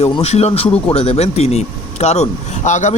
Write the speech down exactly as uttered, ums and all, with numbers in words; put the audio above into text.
অনুশীলন শুরু করে দেবেন তিনি, কারণ আগামী।